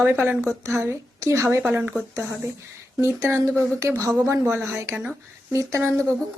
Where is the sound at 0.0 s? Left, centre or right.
Right.